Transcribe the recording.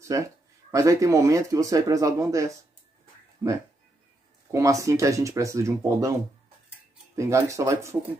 Certo? Mas vai ter momento que você vai precisar de uma dessa, né? Como assim que a gente precisa de um podão? Tem galho que só vai com